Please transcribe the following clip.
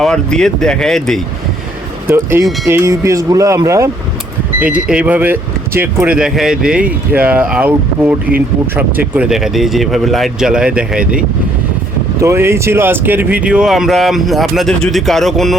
পাওয়ার দিয়ে দেখায় দেই। তো এই ইউপিএসগুলো আমরা এই যে এইভাবে চেক করে দেখায় দেই, আউটপুট ইনপুট সব চেক করে দেখায় দিই, যে এইভাবে লাইট জ্বালায় দেখায় দিই। তো এই ছিল আজকের ভিডিও। আমরা আপনাদের যদি কারো কোনো